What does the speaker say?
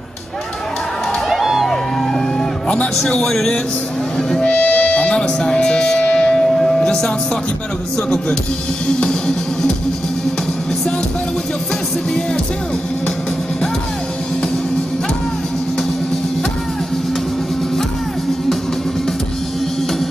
I'm not sure what it is. I'm not a scientist. It just sounds fucking better with a circle pit. It sounds better with your fists in the air, too. Hey! Hey! Hey! Hey!